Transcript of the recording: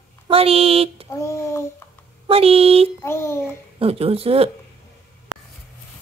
マリー。マリー。お、上手。